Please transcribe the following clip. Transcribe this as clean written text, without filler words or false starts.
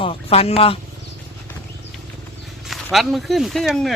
อกฝันบ่ ฝันเมื่อคืนคือยัง